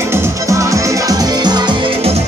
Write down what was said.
(no speech)